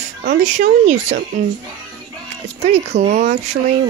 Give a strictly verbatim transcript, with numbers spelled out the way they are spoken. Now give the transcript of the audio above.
I'll be showing you something. It's pretty cool, actually.